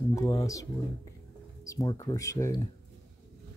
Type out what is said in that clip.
Some glass work. It's more crochet.